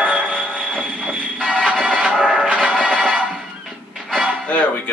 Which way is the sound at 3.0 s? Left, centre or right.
Centre.